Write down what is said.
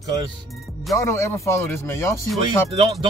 Cause y'all don't ever follow this man. Y'all see what type. Don't.